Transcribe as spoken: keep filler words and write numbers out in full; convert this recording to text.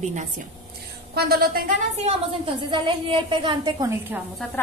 Combinación. Cuando lo tengan así, vamos entonces a elegir el pegante con el que vamos a trabajar.